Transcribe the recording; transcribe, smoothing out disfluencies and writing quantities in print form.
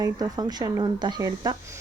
ಆಯಿತು ಫಂಕ್ಷನ್ನು ಅಂತ ಹೇಳ್ತಾ.